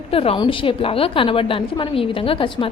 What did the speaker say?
Round shape లాగా కనబడడానికి మనం ఈ విధంగా ఖర్చు.